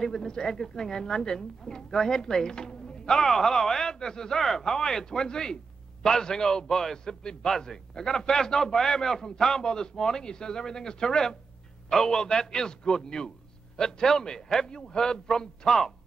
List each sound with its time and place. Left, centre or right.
0.0 s a man's voice: centre